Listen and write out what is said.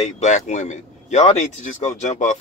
Black women. Y'all need to just go jump off.